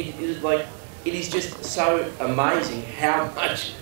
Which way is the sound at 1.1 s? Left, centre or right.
Centre.